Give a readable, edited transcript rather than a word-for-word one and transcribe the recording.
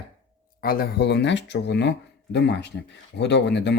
Але головне, що воно домашнє, годоване домашнє.